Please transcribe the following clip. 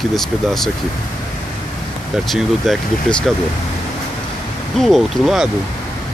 Aqui desse pedaço aqui, pertinho do deck do pescador. Do outro lado,